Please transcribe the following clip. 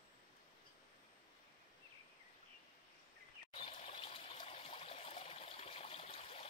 (no speech)